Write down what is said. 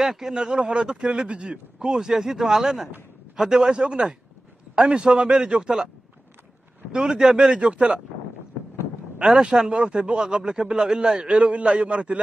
Deegaanka in nagala xoro, dad kale la dejiyo. Kuwa siyaasiyiinta waxaan leenahay, haddee waa is ognahay, AMISOM meelay joogtala, dawladdiyaa meelay joogtala. Ceelashaan ma ogtahay, Buqa Qable ka bilaab ilaa Ceelow ilaa iyo maaragtay.